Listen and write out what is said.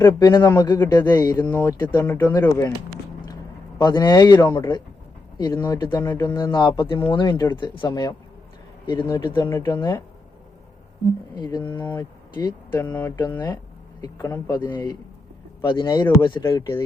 ട്രിപ്പിന് നമുക്ക് കിട്ടിയത് 291 രൂപയാണ്. 17 കിലോമീറ്റർ 291, 43 മിനിറ്റ് എടുത്ത് സമയം. 291 291 ഇക്കണം 17 രൂപ വെച്ചിട്ടാണ് കിട്ടിയത്.